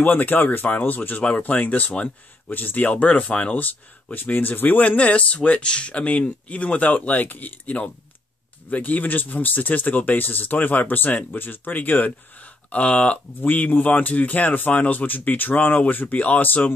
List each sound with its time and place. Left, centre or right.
0.0 s speech: left
12.7 s speech: centre